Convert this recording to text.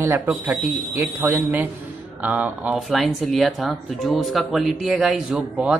Laptop 38,000 में offline से लिया था। तो जो उसका क्वालिटी है गाइस, जो बहुत।